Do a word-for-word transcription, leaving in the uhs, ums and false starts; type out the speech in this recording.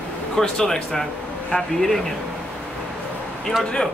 Of course, till next time, happy eating, and you know what to do.